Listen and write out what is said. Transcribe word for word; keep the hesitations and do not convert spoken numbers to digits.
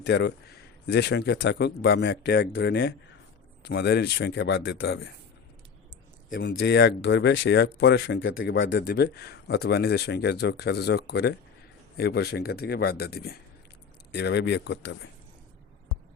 তেরো, যে সংখ্যা থাকুক বামে একটা এক ধরে নিয়ে তোমাদের সংখ্যা বাদ দিতে হবে এবং যে এক ধরবে সেই এক পরের সংখ্যা থেকে বাদ দিয়ে দিবে অথবা নিজের সংখ্যা যোগ সাথে যোগ করে এই উপরের সংখ্যা থেকে বাদ দিয়ে দিবে। এভাবে বিয়োগ করতে হবে।